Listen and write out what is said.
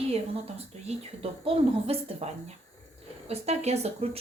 І воно там стоїть до повного вистивання. Ось так я закручую.